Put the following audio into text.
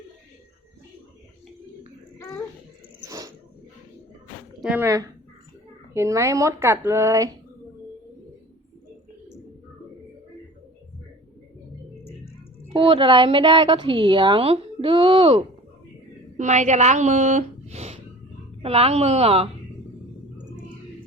นั่นไง เห็นไหมมดกัดเลย พูดอะไรไม่ได้ก็เถียง ดื้อ ทำไมจะล้างมือ จะล้างมือเหรอ?